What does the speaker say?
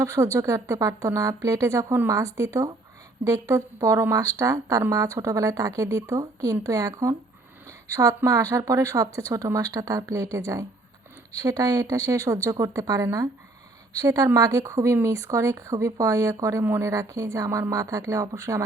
সহ্য করতে পারতো না। প্লেটে যখন মাছ দিত, দেখতো বড় মাছটা তার মা ছোটোবেলায় তাকে দিত, কিন্তু এখন সৎ মা আসার পরে সবচেয়ে ছোটো মাছটা তার প্লেটে যায়। সেটা এটা সে সহ্য করতে পারে না। সে তার মাকে খুবই মিস করে, খুবই ইয়ে করে, মনে রাখে যে আমার মা থাকলে অবশ্যই আমাকে।